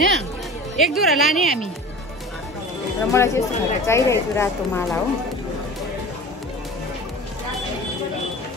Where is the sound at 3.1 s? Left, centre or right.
Centre.